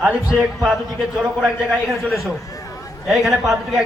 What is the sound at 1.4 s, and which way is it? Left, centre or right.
A man's voice, centre.